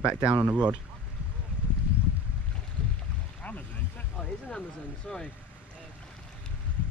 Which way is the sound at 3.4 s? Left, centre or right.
Left.